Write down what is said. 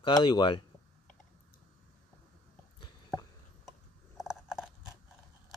Igual.